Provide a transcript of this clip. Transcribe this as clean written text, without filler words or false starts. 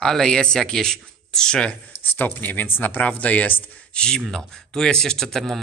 Ale jest jakieś 3 stopnie, więc naprawdę jest zimno. Tu jest jeszcze termometr.